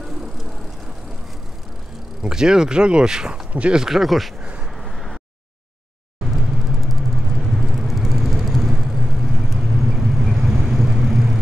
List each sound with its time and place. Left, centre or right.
2.2 s speech: centre
3.5 s speech: right
3.8 s speech: centre
6.2 s vehicle: centre